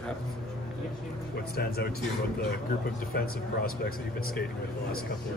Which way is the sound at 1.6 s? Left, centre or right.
Left.